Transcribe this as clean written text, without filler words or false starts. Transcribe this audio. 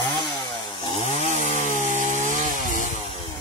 (no speech)